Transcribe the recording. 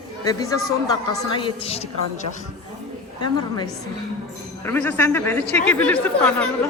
Ve bize son dakikasına yetiştik ancak. Değil mi Rümeysa? Rümeysa, sen de beni çekebilirsin kanalına.